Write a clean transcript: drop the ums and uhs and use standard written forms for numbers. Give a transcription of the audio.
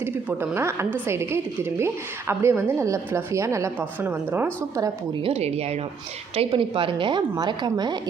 திருப்பி போட்டோம்னா அந்த சைடுக்கு இது திரும்பி அப்படியே வந்து நல்லா ஃப்ளஃபியாக நல்லா பஃப்னு வந்துடும். சூப்பராக பூரியும் ரெடி ஆகிடும். ட்ரை பண்ணி பாருங்கள். மறக்காமல்.